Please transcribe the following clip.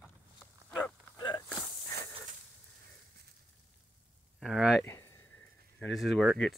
All right, now this is where it gets